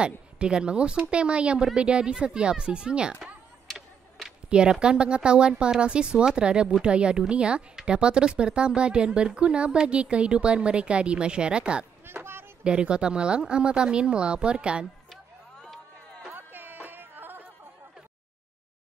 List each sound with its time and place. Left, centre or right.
0.0 s a woman's voice: centre
4.5 s a woman's voice: centre
12.1 s a sound: right
12.6 s a woman's voice: centre
15.6 s music: centre
16.3 s music: right